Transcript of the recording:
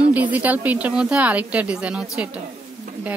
Digital প্রিন্টের মধ্যে আরেকটা ডিজাইন হচ্ছে এটা।